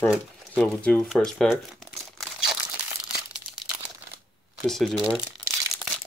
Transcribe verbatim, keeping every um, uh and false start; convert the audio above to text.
Front. So we'll do first pack. Decidueye.